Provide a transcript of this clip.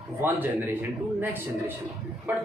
one generation to next generation. But